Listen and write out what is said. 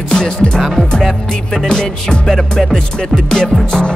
Consistent. I move left even an inch, you better bet they split the difference.